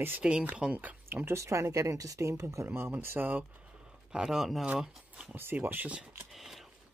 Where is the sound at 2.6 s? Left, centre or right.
Right.